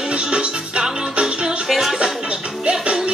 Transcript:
Quem é que tá cantando?